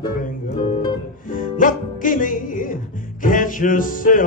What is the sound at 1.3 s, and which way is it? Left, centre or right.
Music, left.